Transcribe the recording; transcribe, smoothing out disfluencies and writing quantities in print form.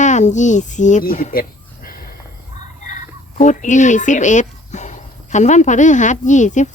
าร 20 21 พุธ 21 คันวันพฤหัส 20